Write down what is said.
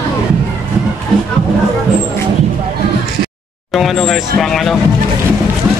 Yung ano guys, pang ano.